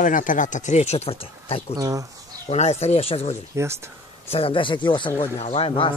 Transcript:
Pravljena terata 34. Taj kuća. Ona je starija 6 godina. Jeste. 78 godina, ova je.